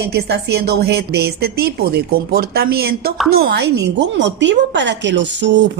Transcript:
Que está siendo objeto de este tipo de comportamiento, no hay ningún motivo para que lo sufra.